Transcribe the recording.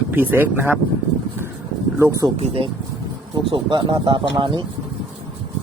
PCX นะครับ ลูกสูบ PCX ลูกสูบก็หน้าตาประมาณนี้